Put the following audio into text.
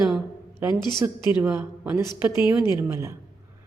ರಂಜಿಸುತ್ತಿರುವ ವನಸ್ಪತಿಯೂ ನಿರ್ಮಲ.